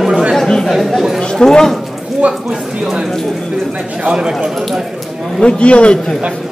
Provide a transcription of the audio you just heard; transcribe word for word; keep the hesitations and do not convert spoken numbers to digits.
Что? Фотку сделаем перед началом. Ну делайте.